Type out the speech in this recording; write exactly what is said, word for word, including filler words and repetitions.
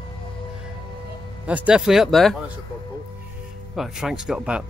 That's definitely up there. Right, Frank's got about